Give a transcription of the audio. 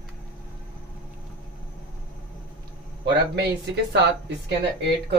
और अब मैं इसी के साथ इसके अंदर ऐड